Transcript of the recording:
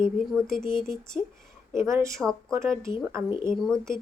গ্রেভির মধ্যে দিয়ে দিচ্ছি। এবারে সব কটা ডিম আমি এর মধ্যে।